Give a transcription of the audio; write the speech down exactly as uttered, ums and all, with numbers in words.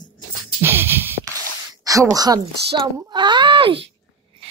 How handsome. Ay!